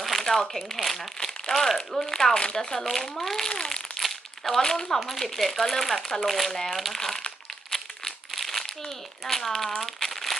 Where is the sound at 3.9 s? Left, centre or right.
Centre.